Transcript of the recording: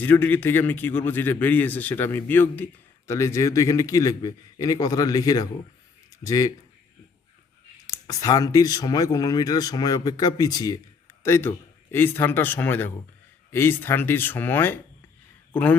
0 degree থেকে আমি কী করবো, যেটা বেরিয়েছে সেটা আমি বিয়োগ দিই। তাহলে যেহেতু এখানে কী লিখবে, এনে কথাটা লিখে রাখো যে স্থানটির সময় ক্রোনোমিটারের সময় অপেক্ষা পিছিয়ে, তাই তো? এই স্থানটার সময় দেখো, এই স্থানটির সময়।